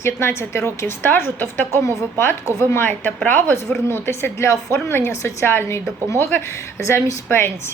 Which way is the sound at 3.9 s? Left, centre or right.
Left.